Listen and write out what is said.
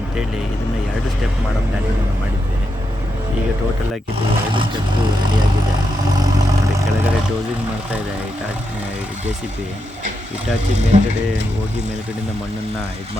ಅಂತೇಳಿ ಇದನ್ನು ಎರಡು ಸ್ಟೆಪ್ ಮಾಡೋ ಪ್ಲ್ಯಾನಿಂಗನ್ನು ಮಾಡಿದ್ವಿ. ಈಗ ಟೋಟಲ್ ಆಗಿ ಎರಡು ಸ್ಟೆಪ್ಪು ರೆಡಿಯಾಗಿದೆ ನೋಡಿ. ಕೆಳಗಡೆ ಡೋಸಿಂಗ್ ಮಾಡ್ತಾ ಇದೆ JCB. Hitachi ಮೇಲ್ಗಡೆ ಹೋಗಿ ಮೇಲ್ಗಡೆಯಿಂದ ಮಣ್ಣನ್ನು ಇದು.